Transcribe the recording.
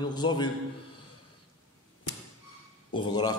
Nenhum resolvido. Houve agora a